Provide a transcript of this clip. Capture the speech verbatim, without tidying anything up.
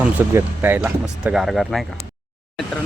Thums Up घेत प्यायला, मस्त गारगार नाही का. मित्रांनो.